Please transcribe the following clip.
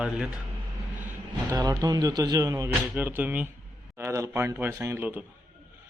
वाजलेत. आता ह्याला ठेवून देतो, जेवण वगैरे करतो मी. दादाला पाणी ठेवायला सांगितलं होतं.